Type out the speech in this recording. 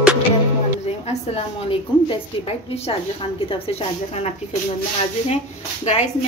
अस्सलामुअलैकुम। Tasty bite with Shazia Khan की तरफ से शाजिया खान आपकी खिदमत में हाजिर हैं। गाइस, मैं